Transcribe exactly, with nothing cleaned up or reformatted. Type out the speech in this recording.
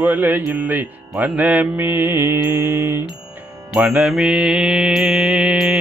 இல்லை மனமே மனமே.